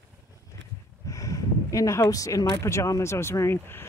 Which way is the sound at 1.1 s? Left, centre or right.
Left.